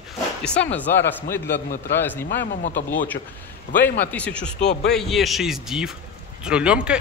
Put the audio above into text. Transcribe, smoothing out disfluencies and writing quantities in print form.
І саме зараз ми для Дмитра знімаємо мотоблочок Вейма 1100 BE6 DIV з рулем.